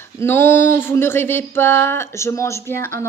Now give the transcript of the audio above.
Non, vous ne rêvez pas, je mange bien un